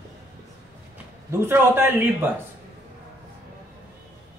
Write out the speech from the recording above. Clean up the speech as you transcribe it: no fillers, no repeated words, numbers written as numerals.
दूसरा होता है लीफ बर्स।